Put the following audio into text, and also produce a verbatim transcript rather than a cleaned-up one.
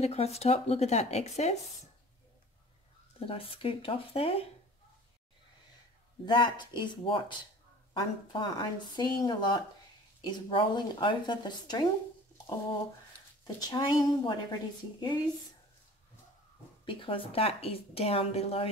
Across top, look at that excess that I scooped off there. That is what I'm, I'm seeing a lot, is rolling over the string or the chain, whatever it is you use, because that is down below.